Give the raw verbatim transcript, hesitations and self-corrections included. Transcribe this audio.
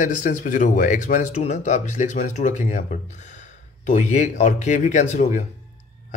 Distance पे zero हुआ है, x minus two ना, तो आप इसलिए x minus two रखेंगे यहाँ पर। तो ये और के भी कैंसिल हो गया।